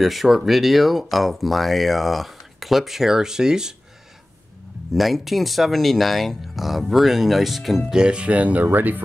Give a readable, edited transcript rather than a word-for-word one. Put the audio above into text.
A short video of my Klipsch Heresies, 1979, really nice condition. They're ready for